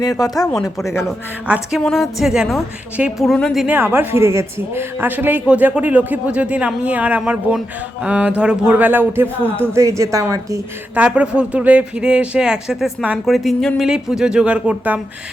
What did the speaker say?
কথা মনে পড়ে গেল। আজকে মনে হচ্ছে যেন সেই পুরনো দিনে আবার ফিরে গেছি। আসলে এই কোজাগরী লক্ষ্মী পুজোর দিন আমি আর আমার বোন ধরো ভোরবেলা উঠে ফুল তুলতে যেতাম আর কি। তারপরে ফুল তুলে ফিরে এসে একসাথে স্নান করে তিনজন মিলেই পুজো জোগাড় করতাম।